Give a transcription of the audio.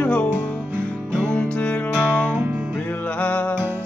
Don't take long to realize.